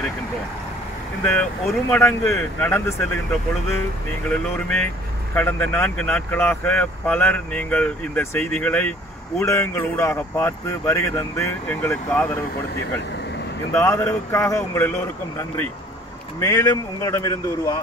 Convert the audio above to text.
இருக்கின்றோம். இந்த ஒரு மடங்கு நடந்து செல்லுகின்ற பொழுது நீங்கள் எல்லோருமே கடந்த 4 நாட்களாக பலர் நீங்கள் இந்த செய்திகளை ஊடகங்கள் ஊடாக பார்த்து வருகை தந்து எங்களுக்கு ஆதரவு கொடுத்தீர்கள். இந்த ஆதரவுக்காக உங்கள் எல்லோருக்கும் நன்றி. மேலும் உங்களிடமிருந்து ஒரு